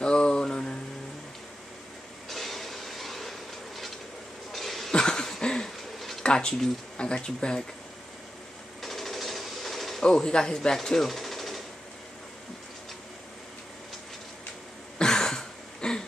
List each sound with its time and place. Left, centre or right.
0.0 s mantra: centre
2.2 s a sound: centre
4.5 s cough: centre
4.9 s cough: centre
6.2 s speech: centre
8.8 s a sound: centre
15.0 s throat clearing: centre